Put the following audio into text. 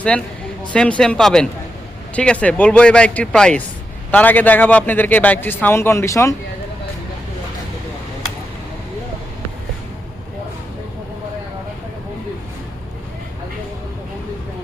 Same same পাবেন, ঠিক আছে। বলবো এই বাইকটির প্রাইস, তার আগে দেখাবো আপনাদেরকে এই বাইকটির সাউন্ড কন্ডিশন।